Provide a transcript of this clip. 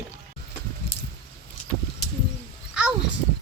Out.